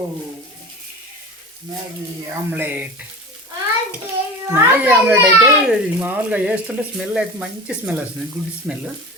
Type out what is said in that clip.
Maggi omelette. Maggi omelette అయితే మామూలుగా చేస్తుంటే స్మెల్ అయితే మంచి స్మెల్ వస్తుంది, గుడ్ స్మెల్.